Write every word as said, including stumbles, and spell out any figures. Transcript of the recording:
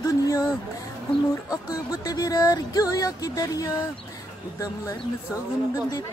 Dunyo umr oqib o'taverar go'yoki daryo. Odamlarni sog'indim deb.